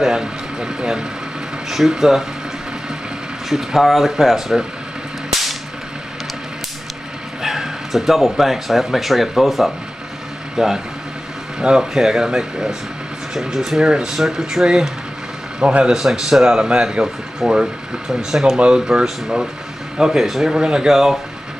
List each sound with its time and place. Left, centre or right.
0.0 s speech: centre
3.4 s speech: centre
7.4 s speech: centre
15.6 s a man's voice: right
15.9 s speech: centre